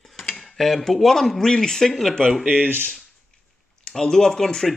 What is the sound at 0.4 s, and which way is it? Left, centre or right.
Speech, centre.